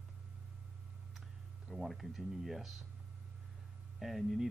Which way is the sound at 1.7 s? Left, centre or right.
Centre.